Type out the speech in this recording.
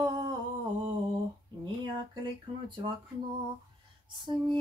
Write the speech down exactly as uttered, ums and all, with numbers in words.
Не окликнуть в окно.